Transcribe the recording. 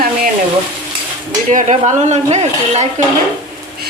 নামিয়ে নেব। ভিডিওটা ভালো লাগলে একটু লাইক করবেন।